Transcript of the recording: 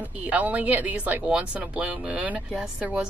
eat. I only get these like once in a blue moon. Yes, there was